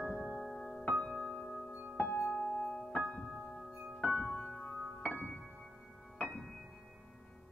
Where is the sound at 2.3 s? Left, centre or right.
Centre.